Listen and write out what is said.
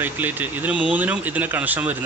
Brake light, ഇതിന് മൂന്നിനും ഇതിനെ കണക്ഷൻ വരുന്നത്.